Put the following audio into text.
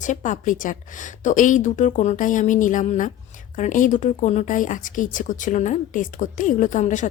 পাপড়ি চাট। তো এই দুটোর কোনোটাই আমি নিলাম না, কারণ এই দুটোর কোনোটাই আজকে ইচ্ছে করছিল না টেস্ট করতে। এগুলো তো আমরা